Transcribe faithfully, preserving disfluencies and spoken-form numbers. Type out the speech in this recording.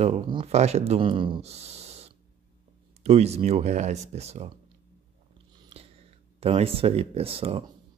Uma faixa de uns dois mil reais, pessoal. Então é isso aí, pessoal.